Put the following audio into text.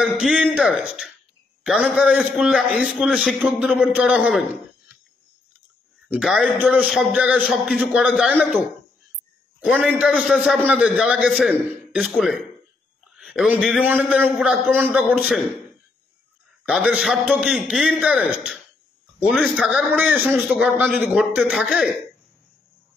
কি ইন্টারেস্ট? কেন তারা স্কুলের শিক্ষকদের উপর চড়া হবেন? গায়ের জোরে সব জায়গায় সব কিছু করা যায় না তো। কোন ইন্টারেস্ট আছে আপনাদের যারা গেছেন স্কুলে এবং দিদিমণিদের উপর আক্রমণটা করছেন? তাদের স্বার্থ কি? কি ইন্টারেস্ট? পুলিশ থাকার পরে এই সমস্ত ঘটনা যদি ঘটতে থাকে।